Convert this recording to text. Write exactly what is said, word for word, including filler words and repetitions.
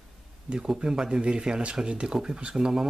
Découper، من بعد ن vérifier علاش خرجت découper، parce que normalement.